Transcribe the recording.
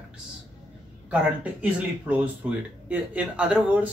Current easily flows through it. In other words,